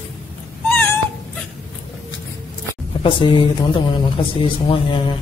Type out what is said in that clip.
Makasih teman-teman, makasih semuanya.